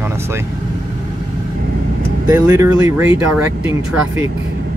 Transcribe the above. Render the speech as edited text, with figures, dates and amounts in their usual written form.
Honestly. They're literally redirecting traffic.